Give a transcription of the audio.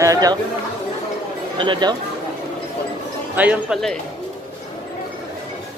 Ano daw? Ano daw? Ayun pala eh.